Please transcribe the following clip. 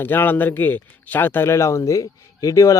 జనాలందరికీ షాక్ తగిలేలా ఉంది. ఇటీవల.